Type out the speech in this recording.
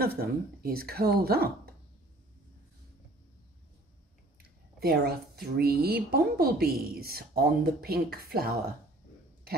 Of them is curled up. There are three bumblebees on the pink flower. Can